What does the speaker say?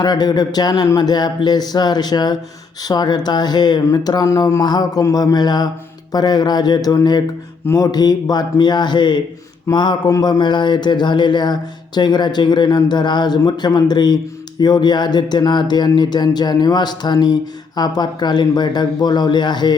Marathi YouTube चॅनलमध्ये आपले सहर्ष स्वागत आहे. मित्रांनो, महाकुंभमेळा प्रयागराज येथून एक मोठी बातमी आहे. महाकुंभमेळा येथे झालेल्या चेंगराचेंगरीनंतर आज मुख्यमंत्री योगी आदित्यनाथ यांनी त्यांच्या निवासस्थानी आपत्कालीन बैठक बोलावली आहे.